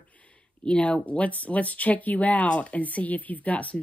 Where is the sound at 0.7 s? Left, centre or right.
Left.